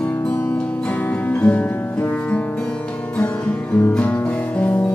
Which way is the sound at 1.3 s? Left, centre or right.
Centre.